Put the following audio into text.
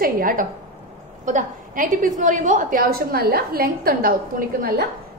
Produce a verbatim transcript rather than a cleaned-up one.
ചെയ്യാം കേട്ടോ. അപ്പൊ ദാ നൈറ്റി പീസ് എന്ന് പറയുമ്പോൾ അത്യാവശ്യം നല്ല ലെങ്ത് ഉണ്ടാവും, തുണിക്ക് നല്ല.